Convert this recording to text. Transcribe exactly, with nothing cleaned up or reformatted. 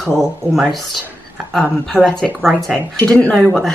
Almost um, poetic writing. She didn't know what the